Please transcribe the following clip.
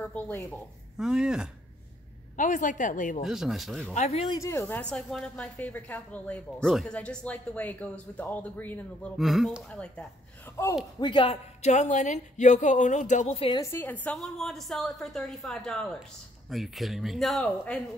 Purple label. Oh, yeah. I always like that label. It is a nice label. I really do. That's like one of my favorite Capitol labels. Really? Because I just like the way it goes with all the green and the little purple. I like that. Oh, we got John Lennon, Yoko Ono, Double Fantasy, and someone wanted to sell it for $35. Are you kidding me? No, and